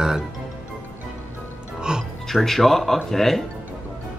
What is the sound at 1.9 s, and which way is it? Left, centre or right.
Speech, centre.